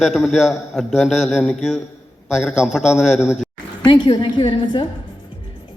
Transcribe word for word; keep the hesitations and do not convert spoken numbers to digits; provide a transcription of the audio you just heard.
ഏറ്റവും വലിയ അഡ്വാൻറ്റേജ് അല്ലെങ്കിൽ എനിക്ക് ഭയങ്കര കംഫർട്ടാകുന്ന കാര്യം എന്ന് വെച്ചാൽ Thank you, thank you very much, sir.